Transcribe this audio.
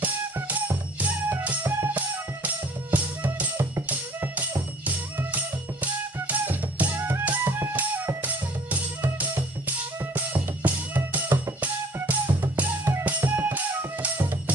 (no speech)